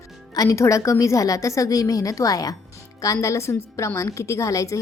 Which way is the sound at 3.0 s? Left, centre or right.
Left.